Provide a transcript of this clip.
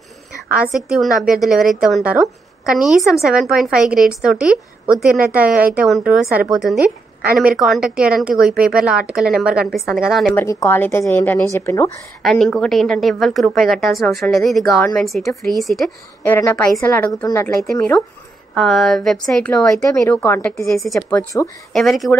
ఆసక్తి ఉన్న అభ్యర్థులు ఎవరైతే ఉంటారో కనీసం 7.5 గ్రేడ్స్ తోటి ఉత్తీర్ణత అయితే ఉంటూ సరిపోతుంది. అండ్ మీరు కాంటాక్ట్ చేయడానికి ఈ పేపర్లో ఆర్టికల్ నెంబర్ కనిపిస్తుంది కదా, ఆ నెంబర్కి కాల్ అయితే చేయండి అనేసి చెప్పిండ్రు. అండ్ ఇంకొకటి ఏంటంటే ఎవరికి రూపాయి కట్టాల్సిన అవసరం లేదు, ఇది government seat, free seat. ఎవరైనా పైసలు అడుగుతున్నట్లయితే మీరు వెబ్సైట్లో అయితే మీరు కాంటాక్ట్ చేసి చెప్పొచ్చు. ఎవరికి కూడా.